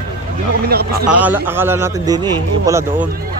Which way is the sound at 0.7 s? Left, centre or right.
Right.